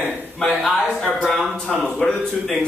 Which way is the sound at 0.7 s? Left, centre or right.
Centre.